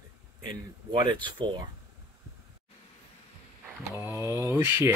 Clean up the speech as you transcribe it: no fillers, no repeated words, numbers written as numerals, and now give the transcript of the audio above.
and what it's for. Oh shit.